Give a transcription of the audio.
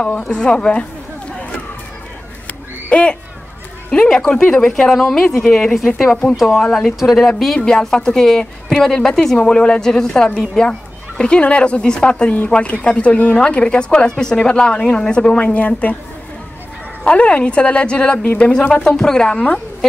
Sobe. E lui mi ha colpito perché erano mesi che riflettevo appunto alla lettura della Bibbia, al fatto che prima del battesimo volevo leggere tutta la Bibbia, perché io non ero soddisfatta di qualche capitolino, anche perché a scuola spesso ne parlavano, io non ne sapevo mai niente. Allora ho iniziato a leggere la Bibbia, mi sono fatta un programma e